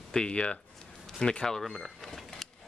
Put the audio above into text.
the calorimeter.